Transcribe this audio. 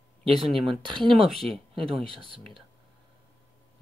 예수님은 틀림없이 행동하셨습니다.